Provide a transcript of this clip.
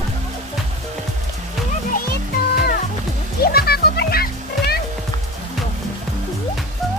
Ini ada itu. Ih, aku pernah.